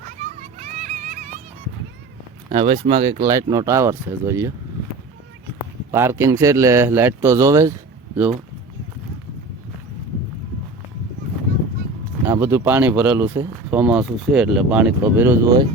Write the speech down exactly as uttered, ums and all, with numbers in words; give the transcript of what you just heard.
આ વચમાં કંઈક લાઇટનો ટાવર છે, જોઈએ. પાર્કિંગ છે એટલે લાઇટ તો જોવે જ. જો, આ બધું પાણી ભરેલું છે. ચોમાસું છે એટલે પાણી તો ભર્યું જ હોય.